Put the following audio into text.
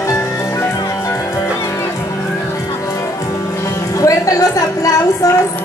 Fuertes los aplausos.